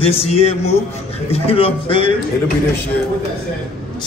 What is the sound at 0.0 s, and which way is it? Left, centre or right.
A man's voice, left.